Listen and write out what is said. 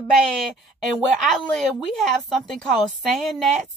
Bad. And where I live, we have something called sand gnats.